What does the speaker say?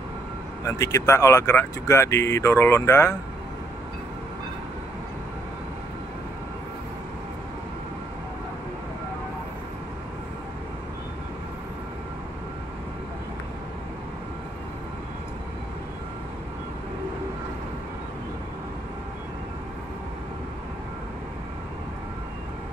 Nanti kita olah gerak juga di Dorolonda.